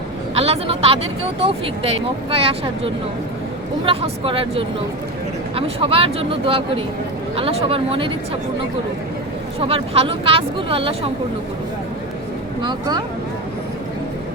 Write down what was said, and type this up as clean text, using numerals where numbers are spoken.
আল্লাহ যেন তাদেরকেও তৌফিক দেয় মক্কায় আসার জন্য, উমরা হজ করার জন্য। আমি সবার জন্য দোয়া করি, আল্লাহ সবার মনের ইচ্ছা পূর্ণ করুক, সবার ভালো কাজগুলো আল্লাহ সম্পূর্ণ করুক। মক্কা।